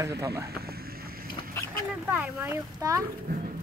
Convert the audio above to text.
Jeg skal ta med. Kan du bære meg, Jota?